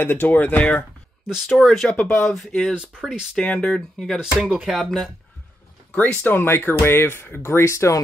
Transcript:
The door there. The storage up above is pretty standard. You got a single cabinet, Greystone microwave, Greystone